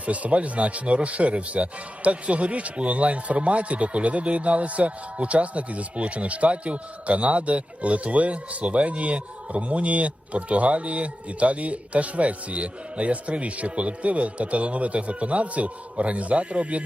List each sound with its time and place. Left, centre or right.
0.0 s speech: right